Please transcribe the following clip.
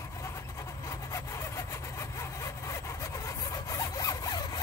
(no speech)